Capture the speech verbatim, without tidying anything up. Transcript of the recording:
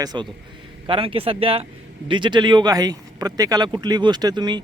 पैसा होतो. कारण की सध्या डिजिटल युग आहे, प्रत्येकाला कुठलीही गोष्ट तुम्ही.